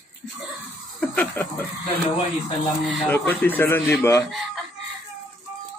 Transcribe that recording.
Dalawa, isa lang yung Dapat isa lang, di ba?